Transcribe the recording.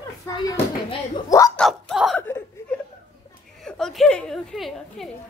Throw you into the bed. What the fuck? Okay.